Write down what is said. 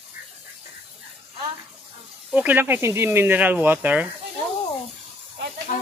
Okay lang kahit hindi mineral water. Oo.